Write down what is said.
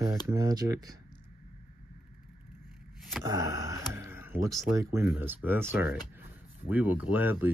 Pack magic. Looks like we missed, but that's all right. We will gladly